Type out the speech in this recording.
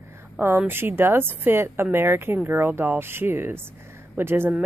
She does fit American Girl doll shoes, which is